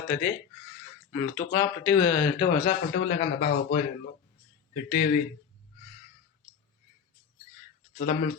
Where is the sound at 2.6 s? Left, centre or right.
Left.